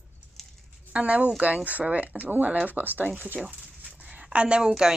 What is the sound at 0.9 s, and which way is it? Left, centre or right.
Speech, right.